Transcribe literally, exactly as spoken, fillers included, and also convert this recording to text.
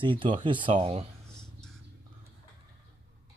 สี่ตัวคือสอง